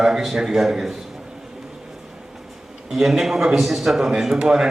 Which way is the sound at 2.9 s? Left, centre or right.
Centre.